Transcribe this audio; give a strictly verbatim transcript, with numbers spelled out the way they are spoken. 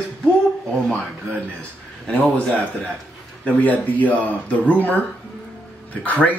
Boop. Oh my goodness. And then what was that after that? Then we had the uh, the rumor, the crazy.